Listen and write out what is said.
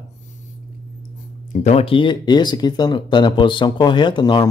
Então aqui, esse aqui tá na posição correta, normal.